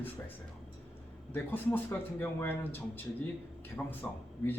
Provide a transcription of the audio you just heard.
수가 있어요. 근데 코스모스 같은 경우에는 정책이 개방성 위주.